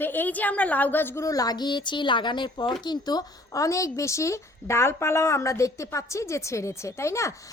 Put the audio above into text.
তো এই যে আমরা লাউ গাছগুলো লাগিয়েছি, লাগানোর পর কিন্তু অনেক বেশি ডালপালাও আমরা দেখতে পাচ্ছি যে ছেড়েছে, তাই না?